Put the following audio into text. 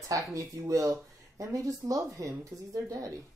Attack me if you will. And they just love him because he's their daddy.